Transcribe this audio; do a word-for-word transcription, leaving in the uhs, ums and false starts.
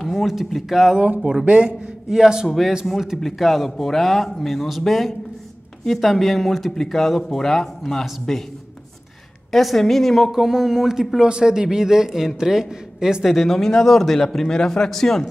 Multiplicado por B y a su vez multiplicado por A menos B y también multiplicado por A más B. Ese mínimo común múltiplo se divide entre este denominador de la primera fracción.